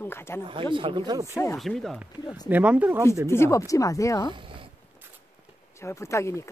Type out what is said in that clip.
가자는 그런 의미가 살금살금 필요 있어요. 없습니다. 내 맘대로 가면 됩니다. 뒤집어 엎지 마세요. 저 부탁이니까.